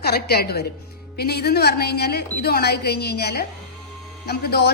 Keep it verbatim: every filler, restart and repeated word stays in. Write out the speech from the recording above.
Correct ആയിട്ട് വരും. പിന്നെ ഇതെന്ന് പറഞ്ഞു കഴിഞ്ഞാൽ, ഇത് ഓണായി കഴിഞ്ഞ് കഴിഞ്ഞാൽ നമുക്ക് ദോശ.